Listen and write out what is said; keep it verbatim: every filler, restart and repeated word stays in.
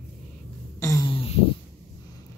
Mm.